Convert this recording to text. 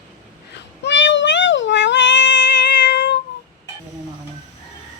Wow. Ganun ang ano.